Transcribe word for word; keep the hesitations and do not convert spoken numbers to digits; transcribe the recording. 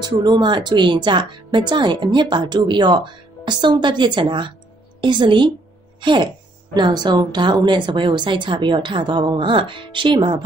ချူလို့မှကြွေရင်ကြမကြရင်အမြစ်ပါတူးပြီးတော့အဆုံးသက်ပစ်ချင်တာ။အစ္စလီဟဲ့နောက်ဆုံးဓာအုံနဲ့စပွဲကိုစိုက်ချပြီးတော့ထသွားပုံကရှေ့မှာ။